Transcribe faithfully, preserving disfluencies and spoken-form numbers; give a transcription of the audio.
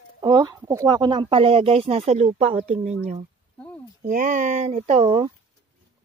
Oh, kukuha ko na ampalaya guys, nasa lupa. Oh, tingnan nyo. Hmm. Yan, ito oh.